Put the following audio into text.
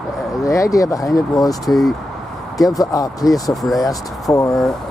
The idea behind it was to give a place of rest for